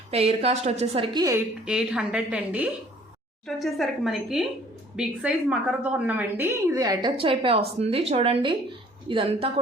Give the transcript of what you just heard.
Pair cost వచ్చేసరికి 800 అండి. Next వచ్చేసరికి మనకి బిగ్ సైజ్ మకర తోరణం అండి. ఇది అటాచ్ అయిపోయి వస్తుంది చూడండి. ఇదంతా.